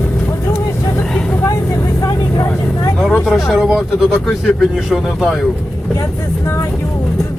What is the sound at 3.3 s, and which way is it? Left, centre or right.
Speech, centre.